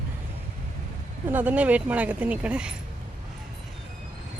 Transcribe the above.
ನಾನು ಅದನ್ನೇ ವೇಟ್ ಮಾಡಾಕತ್ತೀನಿ ಈ ಕಡೆ.